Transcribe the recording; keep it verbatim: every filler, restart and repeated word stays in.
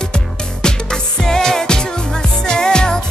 I said to myself.